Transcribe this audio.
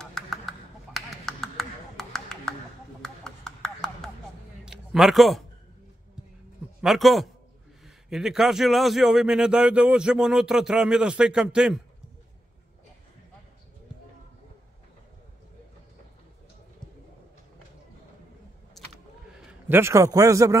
Marko! Marko! Idi kaži Lazi, ovi mi ne daju da uđem unutra, treba mi da slikam tim. Dečko, a ko je zabranio?